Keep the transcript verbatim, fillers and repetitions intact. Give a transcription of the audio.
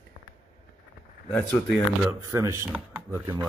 That's what they end up finishing looking like.